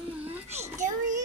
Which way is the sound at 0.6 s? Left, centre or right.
Right.